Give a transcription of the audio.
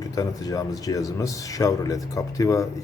Tanıtacağımız cihazımız Chevrolet Captiva.